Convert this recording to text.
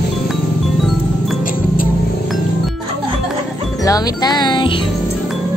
Lomi time!